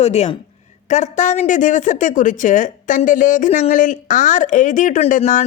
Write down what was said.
ചോദ്യം: കർത്താവിന്റെ ദിവസത്തെക്കുറിച്ച് തന്റെ ലേഖനങ്ങളിൽ ആർ എഴുതിയിട്ടുണ്ടെന്നാണ്?